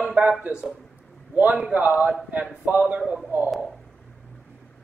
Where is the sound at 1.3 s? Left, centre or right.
Right.